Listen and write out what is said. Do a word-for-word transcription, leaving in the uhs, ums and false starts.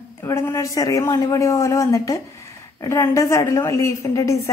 ഇവിടെ ഇങ്ങനെ ഒരു ചെറിയ മണിപടി പോലെ വന്നിട്ട് രണ്ട് സൈഡിലും ലീഫിന്റെ ഡിസൈൻ.